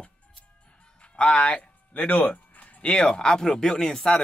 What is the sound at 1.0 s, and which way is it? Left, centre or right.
Speech, centre.